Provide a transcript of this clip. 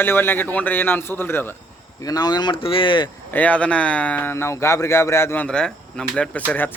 ಲೆವೆಲ್ನಾಗ ಇಟ್ಕೊಂಡ್ರೆ ಏನು ಅನ್ಸೋದಿಲ್ಲ ರೀ ಅದು. ಈಗ ನಾವು ಏನು ಮಾಡ್ತೀವಿ, ಅದನ್ನು ನಾವು ಗಾಬರಿ ಗಾಬರಿ ಆದ್ವಿ ಅಂದ್ರೆ ನಮ್ಮ ಬ್ಲಡ್ ಪ್ರೆಷರ್ ಹೆಚ್ಚು.